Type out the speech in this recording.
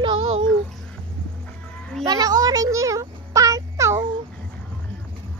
Hello. Panoorin niyo yung part 2.